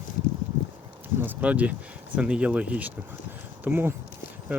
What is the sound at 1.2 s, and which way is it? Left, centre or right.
Speech, right.